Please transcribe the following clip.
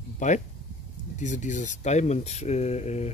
Bein. Dieses Diamond.